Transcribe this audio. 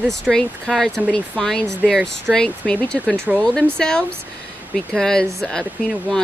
The Strength card, somebody finds their strength maybe to control themselves, because the Queen of Wands.